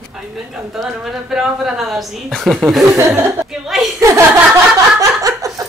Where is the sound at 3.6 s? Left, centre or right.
Centre.